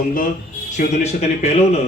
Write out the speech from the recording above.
जमलं, शिवधनुष्य त्यांनी पेलवलं.